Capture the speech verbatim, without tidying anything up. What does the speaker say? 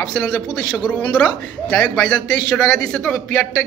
ভাবছিলাম যে পঁচিশশো করবো বন্ধুরা, যাই হোক ভাইজান তেইশশো টাকা দিচ্ছে। তবে পিয়ারটা।